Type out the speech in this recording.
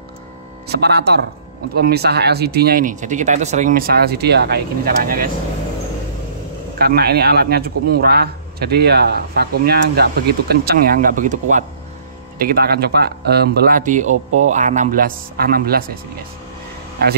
Separator untuk memisah LCD-nya ini. Jadi kita itu sering memisah LCD ya kayak gini caranya guys. Karena ini alatnya cukup murah, jadi ya vakumnya nggak begitu kenceng ya, nggak begitu kuat. Jadi kita akan coba belah di Oppo A16 guys ini guys.